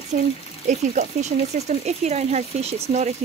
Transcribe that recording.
In if you've got fish in the system. If you don't have fish, it's not a